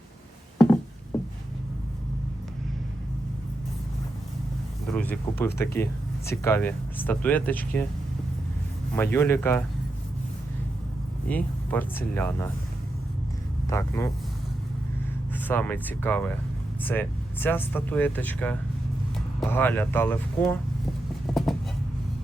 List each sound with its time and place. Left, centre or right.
4.9 s a sound: centre
5.5 s speech: centre
9.0 s speech: centre
11.3 s speech: centre
13.7 s speech: centre
15.4 s speech: centre
21.3 s a sound: centre